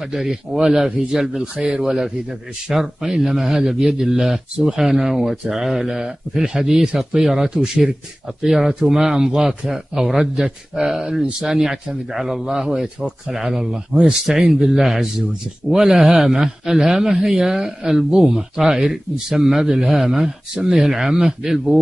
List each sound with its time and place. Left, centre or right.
0.1 s speech: centre
0.6 s speech: centre